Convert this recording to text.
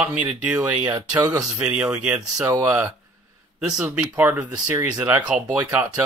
Want me to do a Togo's video again, so this will be part of the series that I call Boycott.